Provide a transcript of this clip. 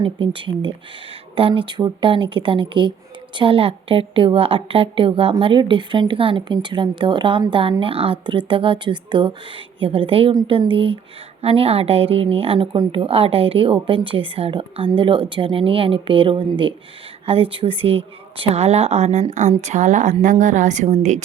అనిపించింది. దాన్ని చూడటానికి తనకి చాలా అట్రాక్టివ్గా మరియు డిఫరెంట్గా అనిపించడంతో రామ్ దాన్నే ఆతృతగా చూస్తూ ఎవరిదై ఉంటుంది అని ఆ డైరీని అనుకుంటూ ఆ డైరీ ఓపెన్ చేశాడు. అందులో జనని అని పేరు ఉంది. అది చూసి చాలా అందంగా రాసి ఉంది.